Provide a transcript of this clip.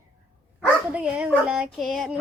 പുറത്തോട്ട് കയറുന്നില്ല.